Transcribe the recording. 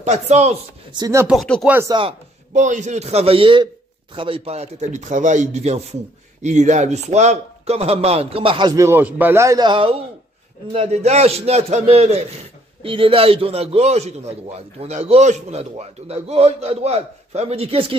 Pas de sens, c'est n'importe quoi ça. Bon, il essaie de travailler, il travaille pas la tête, il travaille, il devient fou. Il est là le soir, comme Haman, comme Ahashverosh. Balayla haou, nadedash nat hamelech. Il est là, il tourne à gauche, il tourne à droite, il tourne à gauche, il tourne à droite, il tourne à gauche, il tourne à droite. Femme me dit, qu'est-ce qui